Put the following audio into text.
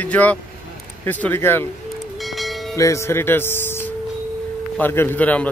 ঐতিহ্য historical place heritage পার্কের ভিতরে আমরা।